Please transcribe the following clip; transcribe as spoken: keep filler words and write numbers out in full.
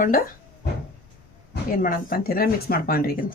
ಏನು ಮಾಡೋಣಪ್ಪ ಅಂತಂದ್ರೆ ಮಿಕ್ಸ್ ಮಾಡ್ಕೊಂಡ್ರಿ ಈಗ.